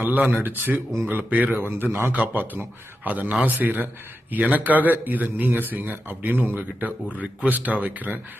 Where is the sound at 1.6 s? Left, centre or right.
Right.